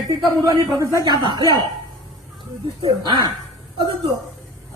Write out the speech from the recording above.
വ്യക്തിത്വം മുഴുവൻ ഈ പ്രതിഷ്ഠയ്ക്കകത്താ, അറിയാവോ? പ്രതിഷ്ഠയോ? ആ. അതെന്തുവാ?